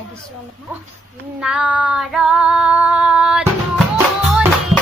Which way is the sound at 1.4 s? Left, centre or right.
Centre.